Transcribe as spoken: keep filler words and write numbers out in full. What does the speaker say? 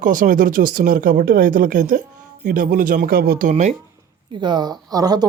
కోసం ఎదురు చూస్తున్నారు కాబట్టి రైతులకైతే ఈ డబ్బులు జమ కాబోతున్నాయి. ఇక అర్హత.